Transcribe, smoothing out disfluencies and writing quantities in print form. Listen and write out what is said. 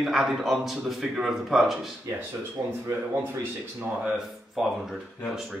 Added onto the figure of the purchase? Yeah, so it's 1,369,500 plus 3.